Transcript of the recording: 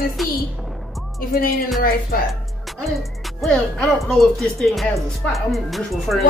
See if it ain't in the right spot. I don't know if this thing has a spot. I'm just referring.